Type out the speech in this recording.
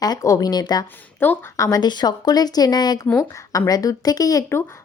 এক অভিনেতা। তো আমাদের সকলের চেনা এক মুখ, আমরা দূর থেকেই একটু।